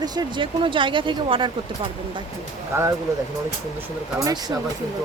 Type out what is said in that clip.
বাংলাদেশের যে কোনো জায়গা থেকে অর্ডার করতে পারবেন। দেখেন কালারগুলো দেখেন, অনেক সুন্দর সুন্দর কালার আসছে। অনেক সুন্দর। আবার কিন্তু।